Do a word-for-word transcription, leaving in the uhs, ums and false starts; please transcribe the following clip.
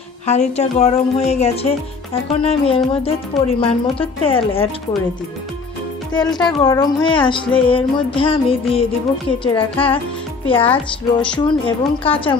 হাঁড়িটা গরম হয়ে গেছে, এখন আমি এর মধ্যে পরিমাণ মতো তেল অ্যাড করে দিব। তেলটা গরম হয়ে আসলে এর মধ্যে আমি দিয়ে দিব কেটে রাখা পেঁয়াজ, রসুন এবং কাঁচা।